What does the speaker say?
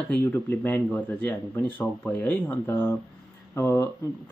युट्युबले ब्यान गर्दा चाहिँ हामी पनि सक भयो है। अन्त अब।